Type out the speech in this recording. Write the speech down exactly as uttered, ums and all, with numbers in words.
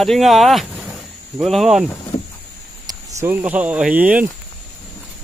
Dinga gulhon sung ko hin.